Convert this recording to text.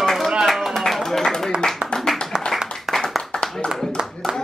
Bravo.